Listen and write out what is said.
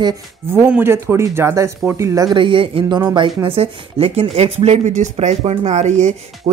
है वो मुझे थोड़ी ज़्यादा स्पोर्टी लग रही है इन दोनों बाइक में से। लेकिन एक्सब्लेड भी जिस प्राइस पॉइंट में आ रही है, कोई